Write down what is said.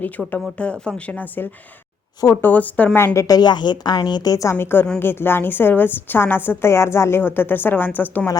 छोटं मोठं फंक्शन असेल, फोटोज तर मॅन्डेटरी आहेत आणि तेच आम्ही करून घेतलं आणि सर्वच छान असं तयार झाले होतं. तर सर्वांचाच तुम्हाला.